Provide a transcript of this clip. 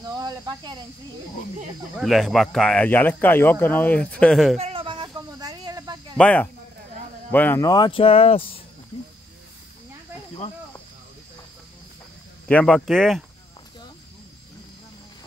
No, les va a caer encima. Les va a caer, ya les cayó que no viste. Pero lo van a acomodar y les va a caer. Vaya. Buenas noches. ¿Quién va aquí? Yo.